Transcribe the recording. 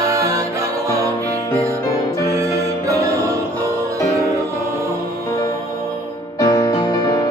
I got a longing to go there long.